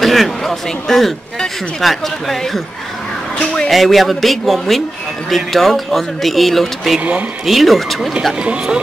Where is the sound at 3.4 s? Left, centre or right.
Centre.